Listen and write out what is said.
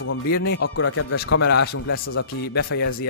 Fogom bírni, akkor a kedves kamerásunk lesz az, aki befejezi.